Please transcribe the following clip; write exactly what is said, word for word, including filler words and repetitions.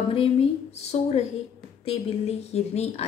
कमरे में सो रहे कुत्ते, बिल्ली, हिरनी।